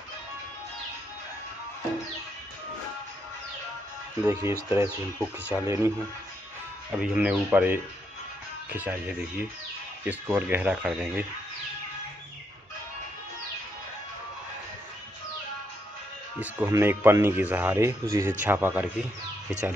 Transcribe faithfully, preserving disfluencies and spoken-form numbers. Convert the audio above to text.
देखिए इस तरह से हमको खिंचा लेनी है। अभी हमने ऊपर खिंचाई है, देखिए इसको और गहरा कर देंगे। इसको हमने एक पन्नी के सहारे उसी से छापा करके खिंचा।